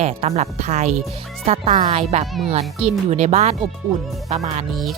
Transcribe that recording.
ตำรับไทย สไตล์แบบเหมือนกินอยู่ในบ้านอบอุ่นประมาณนี้